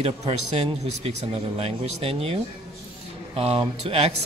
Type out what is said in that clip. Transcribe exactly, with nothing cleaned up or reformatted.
A person who speaks another language than you. Um, to access